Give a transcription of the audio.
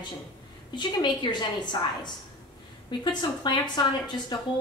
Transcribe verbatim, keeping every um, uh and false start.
But you can make yours any size. We put some clamps on it just to hold.